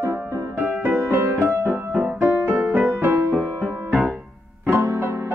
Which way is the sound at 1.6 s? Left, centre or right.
Right.